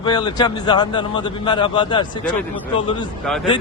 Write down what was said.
Arabayı alırken biz de Hande Hanım'a da bir merhaba dersek çok mutlu Demediniz mi? oluruz. Daha.